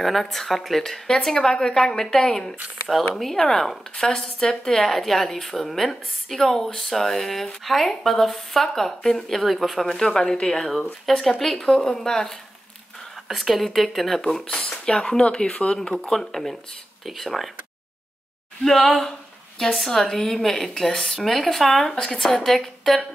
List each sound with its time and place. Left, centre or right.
0.0 s a woman's voice: centre
10.4 s a woman's voice: centre
13.3 s a woman's voice: centre
14.2 s speech: centre
15.9 s a woman's voice: centre
18.6 s a woman's voice: centre